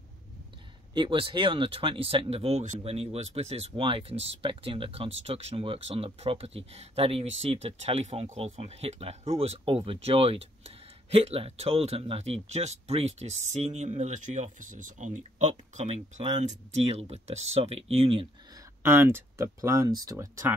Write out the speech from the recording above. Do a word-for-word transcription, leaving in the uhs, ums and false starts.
It was here on the twenty-second of August, when he was with his wife inspecting the construction works on the property, that he received a telephone call from Hitler, who was overjoyed. Hitler told him that he just briefed his senior military officers on the upcoming planned deal with the Soviet Union and the plans to attack.